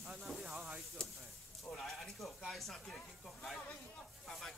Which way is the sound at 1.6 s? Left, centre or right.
Centre.